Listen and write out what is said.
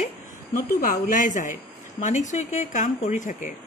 নতুবা ওলাই যায়। মাণিক শইকীয়াই কাম কৰি থাকে।